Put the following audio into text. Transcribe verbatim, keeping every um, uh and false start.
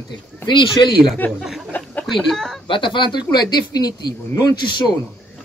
Finisce lì la cosa. Quindi vada a fare il culo è definitivo, non ci sono.